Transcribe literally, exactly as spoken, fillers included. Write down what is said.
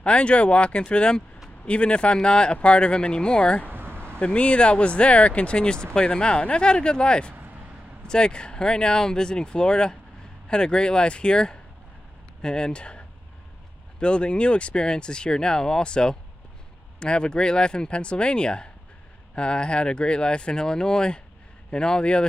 I enjoy walking through them, even if I'm not a part of them anymore. The me that was there continues to play them out, and I've had a good life. It's like right now I'm visiting Florida, had a great life here, and building new experiences here now also. I have a great life in Pennsylvania. Uh, I had a great life in Illinois and all the other